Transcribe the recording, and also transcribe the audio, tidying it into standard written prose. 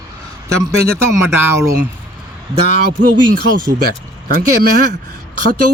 จำเป็นจะต้องมา down ลง down เพื่อวิ่งเข้าสู่แบตสังเกตไหมฮะเขาจะ